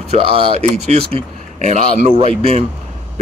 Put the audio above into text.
To IIH Isky, and I know right then.